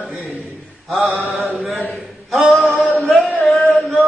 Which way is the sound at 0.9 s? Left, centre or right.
Centre.